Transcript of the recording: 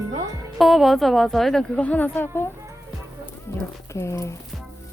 어, 맞아, 맞아. 일단 그거 하나 사고 이렇게.